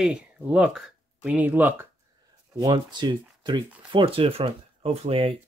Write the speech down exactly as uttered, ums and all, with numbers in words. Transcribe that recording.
Hey, luck. We need luck. One, two, three, four to the front. Hopefully I